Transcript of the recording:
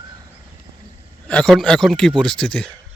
এখন এখন কি পরিস্থিতি?